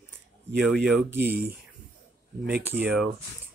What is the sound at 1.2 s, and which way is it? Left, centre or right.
Speech, right.